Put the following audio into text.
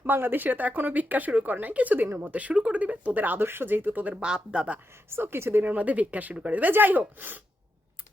বাংলাদেশিরা তো এখনো ভিক্ষা শুরু করে নাই, কিছুদিনের মধ্যে শুরু করে দিবে। তোদের আদর্শ যেহেতু তোদের বাপ দাদা, সো কিছুদিনের মধ্যে ভিক্ষা শুরু করে দিবে। যাই হোক।